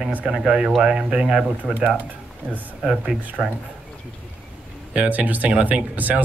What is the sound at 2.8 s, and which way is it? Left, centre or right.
Speech, centre.